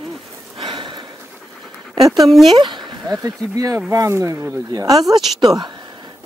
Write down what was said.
Это мне? Это тебе в ванную буду делать. А за что?